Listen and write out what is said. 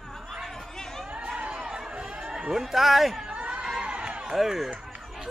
หมุนใจ เออ